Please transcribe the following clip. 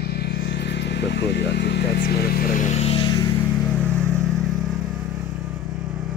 E qualcuno dirà: che cazzo me ne frega?